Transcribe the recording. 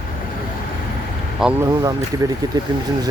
Allah'ın rahmeti, bereketi hepimizin üzerine.